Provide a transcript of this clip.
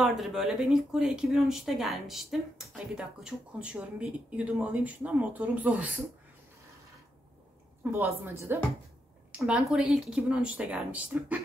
Vardır böyle. Ben ilk Kore'ye 2013'te gelmiştim. Ay bir dakika, çok konuşuyorum. Bir yudum alayım şundan, motorum soğusun. Boğazım acıdı. Ben Kore'ye ilk 2013'te gelmiştim.